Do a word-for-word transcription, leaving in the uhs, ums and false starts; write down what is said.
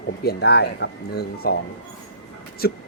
ผมเปลี่ยนได้นะครับหนึ่ง สอง ชึบ